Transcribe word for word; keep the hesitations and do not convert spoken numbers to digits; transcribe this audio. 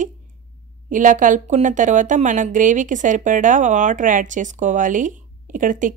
ఇలా కలుపుకున్న తర్వాత మన గ్రేవీకి సరిపడా వాటర్ యాడ్ చేసుకోవాలి. ఇక్కడ థిక్.